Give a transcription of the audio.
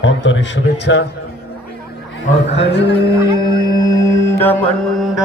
অন্তরের শুভেচ্ছা। অখণ্ডমণ্ড।